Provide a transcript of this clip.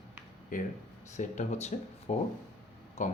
এর সেটটা হচ্ছে 4,